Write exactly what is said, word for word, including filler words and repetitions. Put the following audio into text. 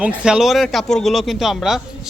এবং সালোয়ারের কাপড়গুলো কিন্তু আমরা।